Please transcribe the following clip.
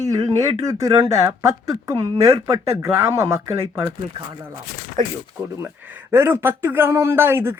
நேற்று திரண்ட 10க்கும் மேற்பட்ட கிராம மக்களை படத்தில் காணலாம். ஐயோ கொடுமை, வெறும் 10 கிராமம் தான் இதுக்கு.